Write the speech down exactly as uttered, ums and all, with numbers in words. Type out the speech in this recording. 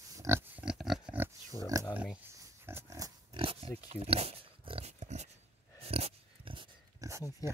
It's rubbing on me. It's a cutie. Say